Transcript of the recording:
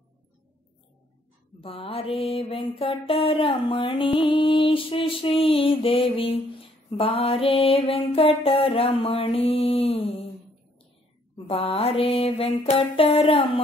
ಬಾರೆ ವೆಂಕಟರಮಣಿ ಶ್ರೀ ಶ್ರೀದೇವಿ, ಬಾರೆ ವೆಂಕಟರಮಣಿ, ಬಾರೆ ವೆಂಕಟರಮಣಿ.